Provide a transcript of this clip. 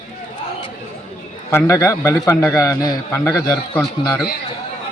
పండగ బలి పండగ అనే పండగ జరుపుకుంటున్నారు.